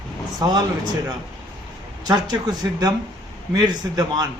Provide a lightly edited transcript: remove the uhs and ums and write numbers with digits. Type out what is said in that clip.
సవాల్ విసిరారు. చర్చకు సిద్ధం, మీరు సిద్ధమా అని.